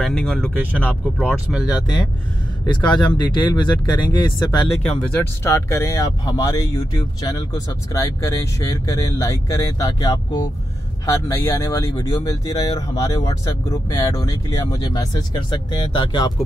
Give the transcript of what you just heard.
Depending on location आपको plots मिल जाते हैं। इसका आज हम डिटेल विजिट करेंगे। इससे पहले कि हम विजिट स्टार्ट करें, आप हमारे यूट्यूब चैनल को सब्सक्राइब करें, शेयर करें, लाइक करें, ताकि आपको हर नई आने वाली वीडियो मिलती रहे। और हमारे व्हाट्सएप ग्रुप में ऐड होने के लिए आप मुझे मैसेज कर सकते हैं ताकि आपको।